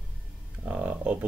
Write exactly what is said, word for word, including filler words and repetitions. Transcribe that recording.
Uh,